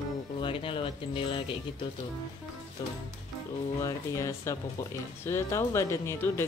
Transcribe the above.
Keluarnya lewat jendela kayak gitu tuh. Tuh, luar biasa pokoknya. Sudah tahu badannya itu udah